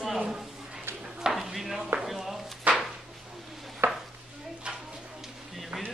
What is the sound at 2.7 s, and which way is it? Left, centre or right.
Chopping, right.